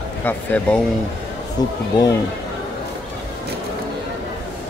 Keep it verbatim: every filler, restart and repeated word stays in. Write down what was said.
Café bom, suco bom.